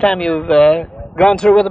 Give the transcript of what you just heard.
Time you've gone through with